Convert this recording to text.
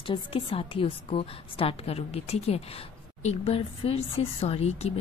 के साथ ही उसको स्टार्ट करूँगी, ठीक है। एक बार फिर से सॉरी कि।